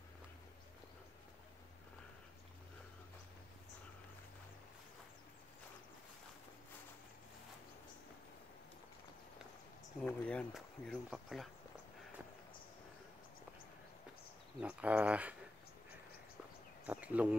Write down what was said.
Oh, yan. Meron pa pala. Naka tatlong